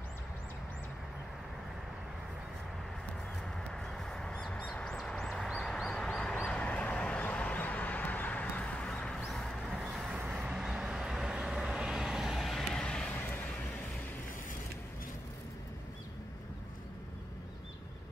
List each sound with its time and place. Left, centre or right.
3.5 s a sound: centre
9.2 s vehicle: centre
10.1 s vehicle: centre